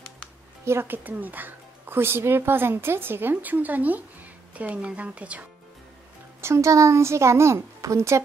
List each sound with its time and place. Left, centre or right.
0.7 s speech: right
6.4 s a woman's voice: right